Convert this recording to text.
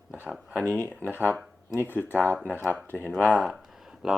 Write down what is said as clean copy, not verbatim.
นะครับ อันนี้นะครับนี่คือกราฟนะครับ จะเห็นว่า เรา